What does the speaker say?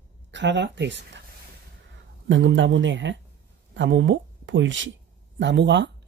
가가 되겠습니다. 능금나무 내에 나무목 보일시 나무가